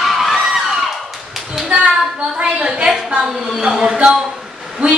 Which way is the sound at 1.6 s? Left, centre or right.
Right.